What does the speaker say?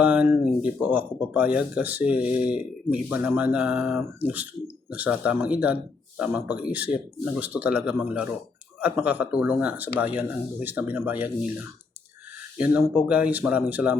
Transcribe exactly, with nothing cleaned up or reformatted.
Hindi po ako papayag kasi may iba naman na nasa tamang edad, tamang pag-iisip, na gusto talaga maglaro at makakatulong nga sa bayan ang buwis na binabayad nila. Yun lang po guys, maraming salamat.